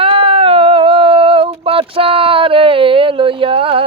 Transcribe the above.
বাচ্চারে লইয়া।